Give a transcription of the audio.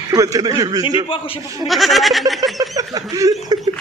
Ba't ka nag-video? Hindi po ako siya pa may kasalanan.